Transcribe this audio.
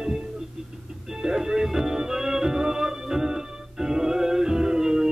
Every moment caught with pleasure.